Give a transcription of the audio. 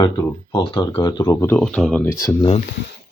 Qardırob, paltar qardırobudur otağın içindən.